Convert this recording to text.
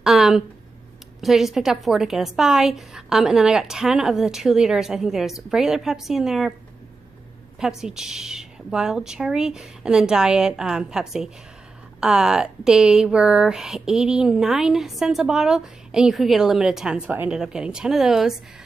So I just picked up 4 to get us by. And then I got 10 of the 2 liters. I think there's regular Pepsi in there, Pepsi Wild Cherry, and then Diet Pepsi. They were 89 cents a bottle, and you could get a limited 10, so I ended up getting 10 of those.